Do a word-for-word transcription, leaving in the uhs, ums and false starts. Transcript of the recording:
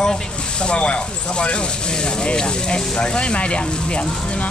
三百万哦，三百六。对啦，哎，可以买两两只吗？